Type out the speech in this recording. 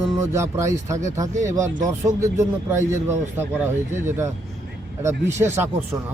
জন্য যা প্রাইজ থাকে থাকে, এবার দর্শকদের জন্য প্রাইজের ব্যবস্থা করা হয়েছে, যেটা একটা বিশেষ আকর্ষণ।